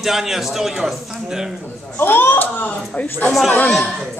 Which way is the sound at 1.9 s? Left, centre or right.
Left.